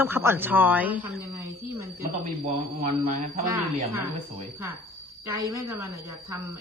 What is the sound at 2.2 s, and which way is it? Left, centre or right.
Speech, right.